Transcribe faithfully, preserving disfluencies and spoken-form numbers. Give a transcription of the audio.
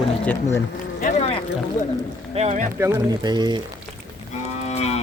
นี่เจ็ดหมื่น มันนี้ไป